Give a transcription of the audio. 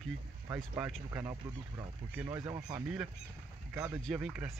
Que faz parte do canal Produto Rural, porque nós é uma família que cada dia vem crescendo.